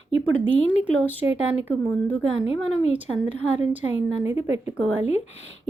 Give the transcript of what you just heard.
ఇప్పుడు దీన్ని క్లోజ్ చేయడానికి ముందుగానే మనం ఈ చంద్రహారం చైన్ అనేది పెట్టుకోవాలి.